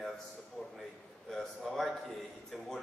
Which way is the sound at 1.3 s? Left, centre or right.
Centre.